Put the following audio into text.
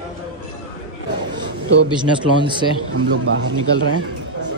तो business launch से हम लोग बाहर निकल रहे हैं।